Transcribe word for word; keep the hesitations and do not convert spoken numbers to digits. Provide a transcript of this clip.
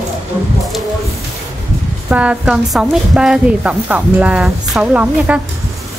Và cần sáu mét ba thì tổng cộng là sáu lóng nha các anh.